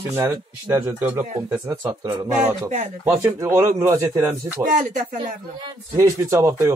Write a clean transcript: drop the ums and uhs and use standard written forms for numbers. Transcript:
Günlərin İşlər üzrə Dövlət Komitəsinə çatdıraram. Narahat olmayın. Bəli. Bakın, ora müraciət eləmisiniz? Bəli, dəfələrlə. Heç bir cavab da yox.